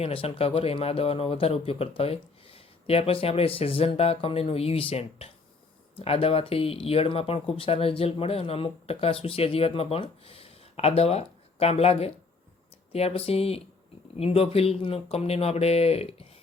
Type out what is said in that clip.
અને છંટકાવ કરે એમાં આ દવાનો વધારે ઉપયોગ કરતા હોય. ત્યાર પછી આપણે સેઝન્ટા કંપનીનું ઇવીસેન્ટ, આ દવાથી ઈયળમાં પણ ખૂબ સારા રિઝલ્ટ મળે અને અમુક ટકા સુસિયા જીવાતમાં પણ આ દવા કામ લાગે. ત્યાર પછી ઇન્ડોફિલ કંપનીનો આપણે.